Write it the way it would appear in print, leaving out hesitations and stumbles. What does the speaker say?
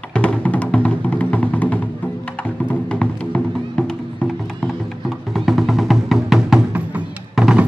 (no speech)